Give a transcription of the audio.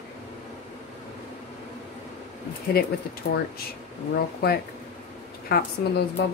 Hit it with the torch real quick. Pop some of those bubbles.